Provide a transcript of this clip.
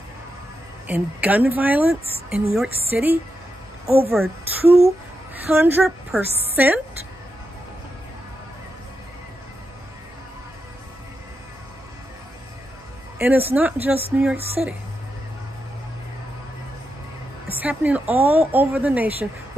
And gun violence in New York City, over 200%. And it's not just New York City. It's happening all over the nation.